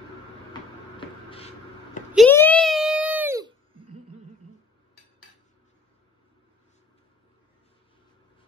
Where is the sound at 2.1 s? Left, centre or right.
Centre.